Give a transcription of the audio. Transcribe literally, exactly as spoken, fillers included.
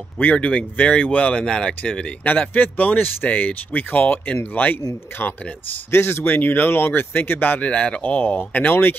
We are doing very well in that activity. Now, that fifth bonus stage we call enlightened competence. This is when you no longer think about it at all and only